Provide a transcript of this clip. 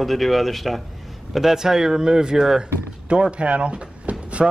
To do other stuff. But that's how you remove your door panel from.